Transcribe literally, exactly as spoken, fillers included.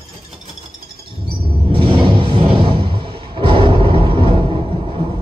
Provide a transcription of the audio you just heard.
(no speech)